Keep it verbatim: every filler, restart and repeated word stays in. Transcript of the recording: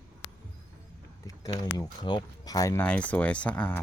สติ๊กเกอร์อยู่ครบภายในสวยสะอาด